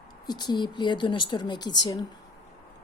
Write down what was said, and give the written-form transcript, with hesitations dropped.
İki ipliğe dönüştürmek için.